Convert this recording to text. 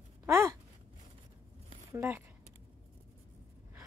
Ah! Come back.